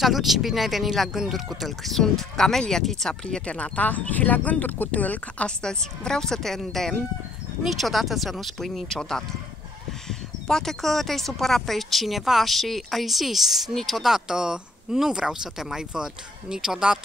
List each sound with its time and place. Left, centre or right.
0.0 s speech: centre
1.7 s speech: centre
3.1 s speech: left
3.5 s speech: left
5.6 s speech: centre
14.0 s speech: centre